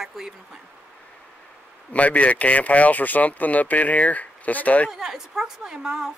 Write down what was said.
Exactly even when. Maybe a camp house or something up in here to stay. Really not. It's approximately a mile.